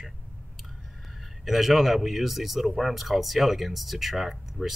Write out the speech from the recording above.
In the Zhou lab, we use these little worms called C. elegans to track